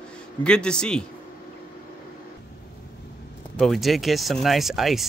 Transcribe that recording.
Good to see. But we did get some nice ice.